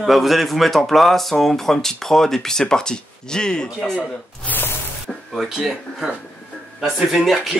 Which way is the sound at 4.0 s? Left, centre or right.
Left.